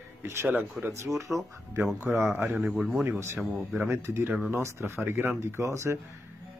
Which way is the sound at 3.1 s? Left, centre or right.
Right.